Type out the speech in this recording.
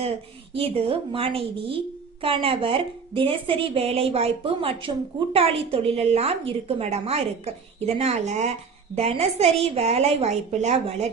இது மனைவி, கணவர், தினசரி வேலைவாய்ப்பு மற்றும் கூட்டாளி தொழிலெல்லாம் இருக்கும் இடமா இருக்கு. இதனால தினசரி வேலை வாய்ப்புல வளர்ச்சி.